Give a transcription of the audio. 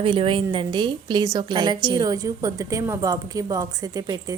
విలువైందండి. Please ఒక like. ఈ రోజు పొద్దుటే మా బాబుకి బాక్స్ అయితే పెట్టేసి.